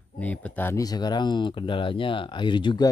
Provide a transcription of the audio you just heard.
Nih petani sekarang kendalanya air juga.